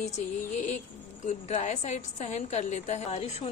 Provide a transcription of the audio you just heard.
चाहिए। ये एक ड्राई साइड सहन कर लेता है। बारिश होने।